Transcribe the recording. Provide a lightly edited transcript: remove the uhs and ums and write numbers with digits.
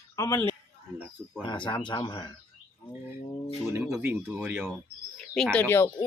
เอามัน นั่นล่ะสุดก่อน 5335 สูตรนี้มันก็วิ่งตัวเดียว วิ่งตัวเดียว